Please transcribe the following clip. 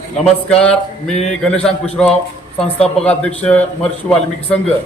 नमस्कार, मी गणेश अंकुशराव, संस्थापक अध्यक्ष, महर्षी वाल्मिकी संघ.